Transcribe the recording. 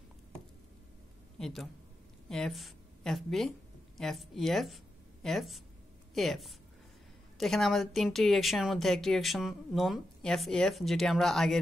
এই তো F F B, F E F, F F. তো এখানে আমাদের তিনটি রিঅ্যাকশনের মধ্যে একটি reaction known, F F, যেটি আমরা আগের।